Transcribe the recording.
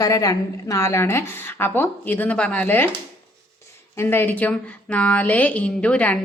2 4ആണ്. അപ്പോൾ ഇതെന്ന് പറഞ്ഞാൽ എന്തായിരിക്കും? 4 ഇൻറ്റു 2.